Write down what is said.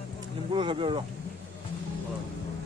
Nimbu khabi aro.